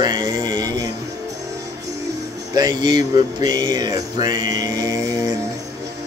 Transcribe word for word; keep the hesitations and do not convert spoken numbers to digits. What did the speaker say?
Friend. Thank you for being a friend.